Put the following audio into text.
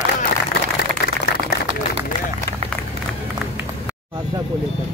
मुआवजा को लेकर।